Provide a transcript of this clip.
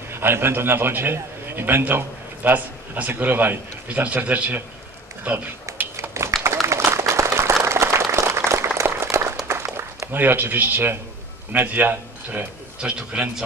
Ale będą na wodzie i będą was asekurowali. Witam serdecznie. Dobry. No i oczywiście media, które coś tu kręcą.